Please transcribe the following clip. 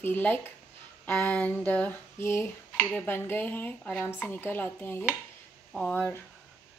Feel like. And ये पूरे बन गए हैं, आराम से निकल आते हैं ये। और।